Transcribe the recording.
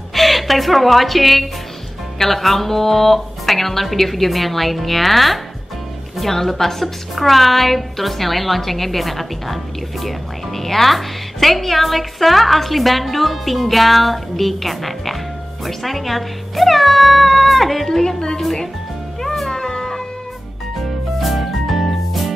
Thanks for watching. Kalau kamu pengen nonton video-video yang lainnya, jangan lupa subscribe, terus nyalain loncengnya biar nggak ketinggalan video-video yang lainnya ya. Saya Mia Alexa, asli Bandung, tinggal di Kanada. We're signing out. Dadah! Dadah dulu yang, dadah dulu yang. Dadah!